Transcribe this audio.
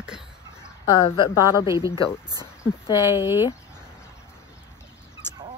Of bottle baby goats. They